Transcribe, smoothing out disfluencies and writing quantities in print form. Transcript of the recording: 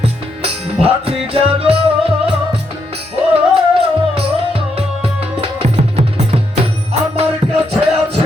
ভাতিজা গো, ও আমার কাছে আছে।